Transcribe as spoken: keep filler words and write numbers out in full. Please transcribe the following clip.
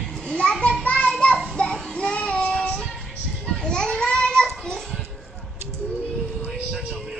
Let the bite of the snake. Let the bite of fish.